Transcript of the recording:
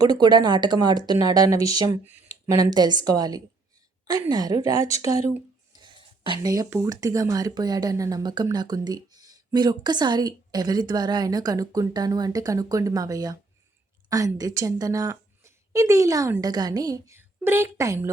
కూడా నాటకం ఆడుతున్నాడా అన్న విషయం మనం తెలుసుకోవాలి అన్నారు రాజ్ గారు. అన్నయ్య పూర్తిగా మారిపోయాడన్న నమ్మకం నాకుంది. మీరొక్కసారి ఎవరి ద్వారా అయినా కనుక్కుంటాను అంటే కనుక్కోండి మావయ్య అంది చందన. ఇది ఇలా ఉండగానే బ్రేక్ టైంలో.